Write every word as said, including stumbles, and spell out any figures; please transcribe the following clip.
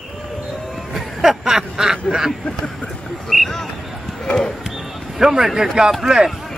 Somebody just got blessed.